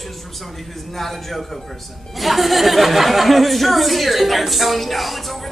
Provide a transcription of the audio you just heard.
From somebody who's not a JoCo person. Sure, it was here. They're telling me, no, it's over.